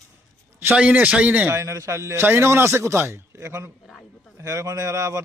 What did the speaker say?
শাহিনে শাহিনে। শাহিনের সারলে। শাহিন এখন আছে কোথায়? এখন এরা আবার।